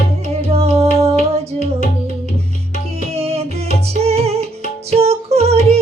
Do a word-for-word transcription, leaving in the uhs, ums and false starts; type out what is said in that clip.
রজনী কেঁদেছে চকরি।